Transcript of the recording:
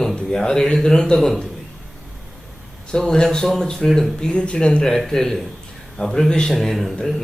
ತಗೊಂತೀವಿ, ಯಾರು ಹೇಳಿದ್ರು ತಗೊಂತೀವಿ. So we have so much freedom. PhD ಅಂದರೆ ಆ್ಯಕ್ಚುಲಿ ಅಬ್ರಿವಿಯೇಷನ್ ಏನಂದರೆ.